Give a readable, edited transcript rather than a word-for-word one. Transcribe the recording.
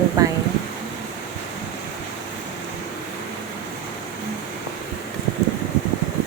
ไป